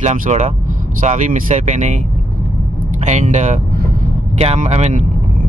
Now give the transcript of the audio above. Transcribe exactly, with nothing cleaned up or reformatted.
Lamps కూడా. So అవి miss అయిపోయినాయి. And cam I mean.